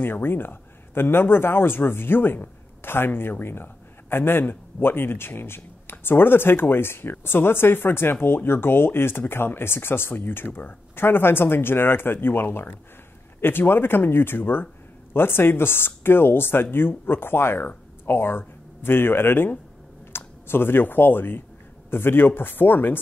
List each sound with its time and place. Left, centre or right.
0.0 s speech: left